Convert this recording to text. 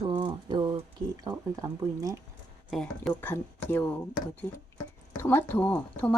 여기 이거 안 보이네. 네, 요 뭐지? 토마토.